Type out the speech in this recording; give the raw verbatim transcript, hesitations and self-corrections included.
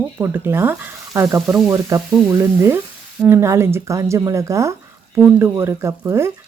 போட்டுக்கலாம். அதுக்கப்புறம் ஒரு கப்பு உளுந்து, நாலஞ்சு காஞ்ச மிளகா, பூண்டு ஒரு கப்பு.